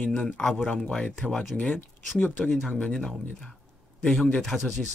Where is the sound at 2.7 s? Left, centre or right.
Left.